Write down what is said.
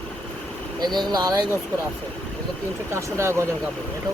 এই যেগুলো 2.5 গজ করে আছে, এগুলো 300-400 টাকা গজের কাপড়। এটাও।